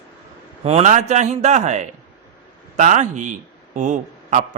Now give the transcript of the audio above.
ہونا چاہیدا ہے، تاں ہی اوہ اپنے۔